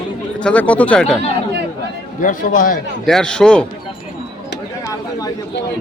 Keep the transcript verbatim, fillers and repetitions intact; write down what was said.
চাচা, কত চাই এটা? দেড়শো ভাই। দেড়শো।